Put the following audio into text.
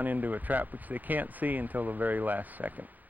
Into a trap which they can't see until the very last second.